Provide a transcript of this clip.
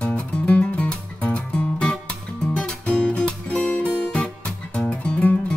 (no speech)